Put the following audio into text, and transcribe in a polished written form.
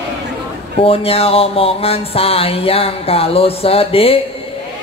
Punya omongan sayang kalau sedih.